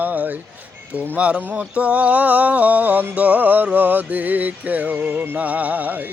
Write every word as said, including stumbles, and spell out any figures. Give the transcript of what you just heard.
তোমার মতো দরদি কেউ নাই।